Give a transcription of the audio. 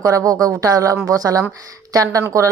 করাবো, ওকে উঠালাম, বসালাম, চান টান করালাম।